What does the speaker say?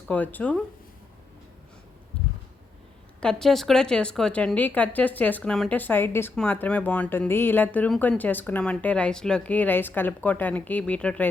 చేసుకోవచ్చు. కట్ చేసి కూడా చేసుకోవచ్చండి. కట్ చేసి చేసుకున్నామంటే సైడ్ డిష్కి మాత్రమే బాగుంటుంది. ఇలా తురుముకొని చేసుకున్నామంటే రైస్లోకి రైస్ కలుపుకోవటానికి బీట్రూట్ రైస్.